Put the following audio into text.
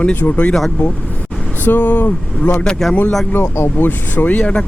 ছোটোই রাখবো। সো ব্লগটা কেমন লাগলো অবশ্যই একটা